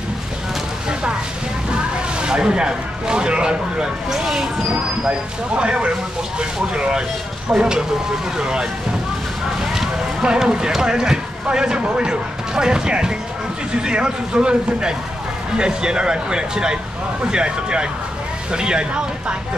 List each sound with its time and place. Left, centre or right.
1.7 s speech: right
5.5 s speech: right
9.6 s a sound: centre
10.3 s speech: right